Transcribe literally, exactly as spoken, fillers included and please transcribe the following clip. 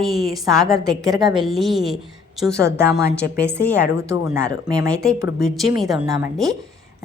సాగర్ దగ్గరగా వెళ్ళి చూసొద్దాము అని చెప్పేసి అడుగుతూ ఉన్నారు. మేమైతే ఇప్పుడు బ్రిడ్జి మీద ఉన్నామండి.